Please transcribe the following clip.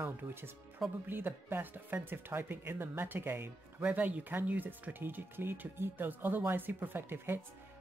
Which is probably the best offensive typing in the metagame. However, you can use it strategically to eat those otherwise super effective hits.